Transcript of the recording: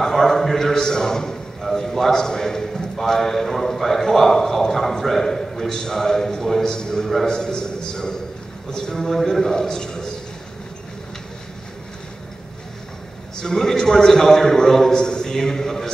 Far from here, they're sewn a few blocks away by a co-op called Common Thread, which employs newly arrived citizens. So let's feel really good about this choice. So moving towards a healthier world is the theme of this